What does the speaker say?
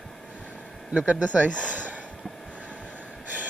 Look at the size.